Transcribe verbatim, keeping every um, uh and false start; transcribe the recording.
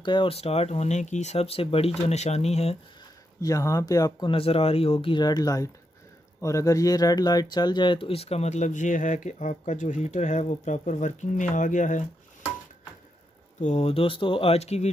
और स्टार्ट होने की सबसे बड़ी जो निशानी है, यहाँ पे आपको नज़र आ रही होगी रेड लाइट। और अगर ये रेड लाइट चल जाए तो इसका मतलब ये है कि आपका जो हीटर है वो प्रॉपर वर्किंग में आ गया है। तो दोस्तों आज की वीडियो।